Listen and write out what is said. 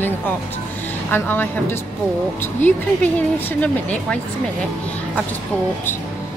Hot, and I have just bought, you can be in it in a minute, wait a minute, I've just bought